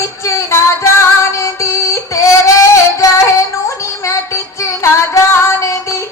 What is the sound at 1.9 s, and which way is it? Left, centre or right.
Child singing, left.